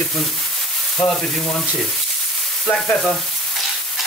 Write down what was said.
Different herb if you wanted. Black pepper.